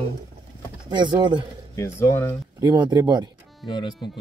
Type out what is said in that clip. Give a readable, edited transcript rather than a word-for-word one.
Pe zonă. Pe zonă. Prima întrebare. Eu răspund cu